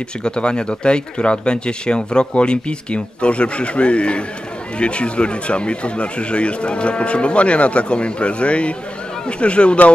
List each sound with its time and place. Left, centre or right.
0.2 s speech: left